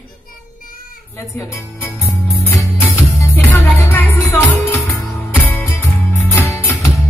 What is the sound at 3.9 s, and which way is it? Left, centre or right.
Music, left.